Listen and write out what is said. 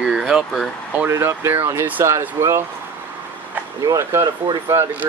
Your helper, hold it up there on his side as well. And you want to cut a 45-degree.